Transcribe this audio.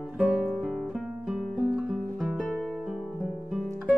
(no speech)